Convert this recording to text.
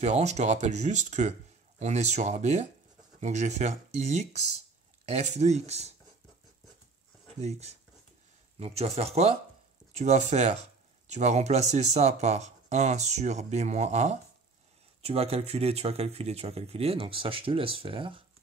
Je te rappelle juste que on est sur AB, donc je vais faire x f de x dx. Donc tu vas faire quoi? Tu vas remplacer ça par 1 sur b moins a. Tu vas calculer, tu vas calculer, tu vas calculer. Donc ça, je te laisse faire.